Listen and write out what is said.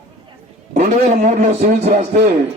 2003లో civils రాస్తే.